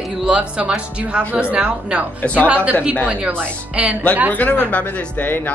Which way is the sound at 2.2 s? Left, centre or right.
Centre.